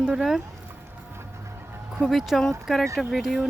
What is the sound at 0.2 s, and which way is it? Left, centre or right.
Speech, centre.